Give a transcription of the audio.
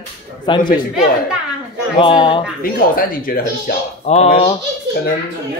三井没有很大啊，很大。哦，林口三井觉得很小哦，可能。